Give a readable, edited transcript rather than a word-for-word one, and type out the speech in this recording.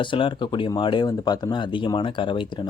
இருக்கக்கூடிய மாடே வந்து பார்த்தோம்னா அதிகமான கறவை திறன்.